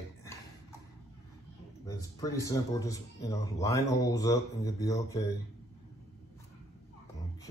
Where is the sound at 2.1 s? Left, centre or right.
Centre.